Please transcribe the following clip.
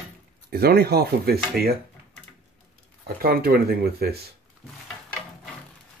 There's only half of this here. I can't do anything with this.